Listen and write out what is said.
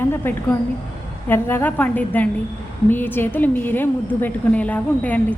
పెట్టుకోండి, ఎర్రగా పండిద్దండి. మీ చేతులు మీరే ముద్దు పెట్టుకునేలాగా ఉంటాయండి.